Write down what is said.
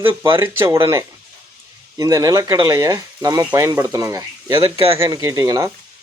பறித்த உடனே இந்த நிலக்கடலையை நம்ம பயன்படுத்தணுங்க. எதற்காகன்னு கேட்டிங்கன்னா,